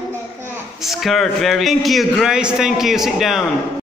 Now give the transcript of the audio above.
Skirt. Very. Thank you, Grace. Thank you. Sit down.